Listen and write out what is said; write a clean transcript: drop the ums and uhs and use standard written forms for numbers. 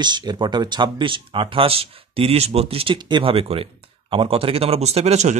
এরপরটা হবে 26, 28, 30, 32, ঠিক এভাবে করে। আমার কথাটা কি তোমরা বুঝতে পেরেছো?